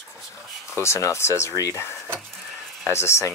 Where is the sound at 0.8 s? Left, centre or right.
Left.